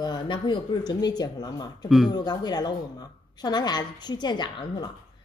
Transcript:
男朋友不是准备结婚了吗？这不都是俺未来老公吗？上他家去见家长去了。